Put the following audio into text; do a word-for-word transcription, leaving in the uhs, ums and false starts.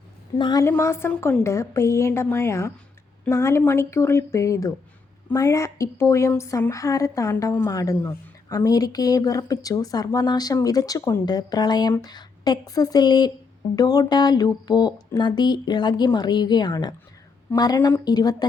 നാല് മാസം കൊണ്ട് പെയ്യേണ്ട മഴ നാല് മണിക്കൂറിൽ പെയ്തു. മഴ ഇപ്പോഴും സംഹാരതാണ്ഡവമാടുന്നു. അമേരിക്കയെ വിറപ്പിച്ചു സർവനാശം വിതച്ചുകൊണ്ട് പ്രളയം ടെക്സസിലെ ഗ്വാഡലൂപ്പെ നദി ഇളകി മറിയുകയാണ്. മരണം ഇരുപത്തഞ്ച്.